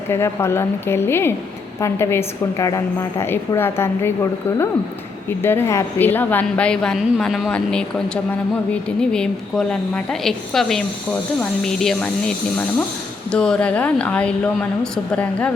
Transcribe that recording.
చక్కగా పొలానికి వెళ్ళి పంట వేసుకుంటాడు అనమాట. ఇప్పుడు ఆ తండ్రి కొడుకులు ఇద్దరు హ్యాపీ. ఇలా one by one మనము అన్నీ కొంచెం మనము వీటిని వేంపుకోవాలన్నమాట. ఎక్కువ వేంపుకోవద్దు, వన్ మీడియం అన్నిటిని మనము దోరగా ఆయిల్లో మనము శుభ్రంగా.